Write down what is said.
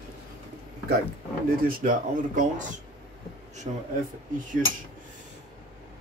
Kijk, dit is de andere kant. Zo even ietsjes.